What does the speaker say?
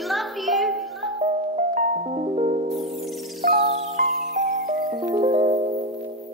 Love you.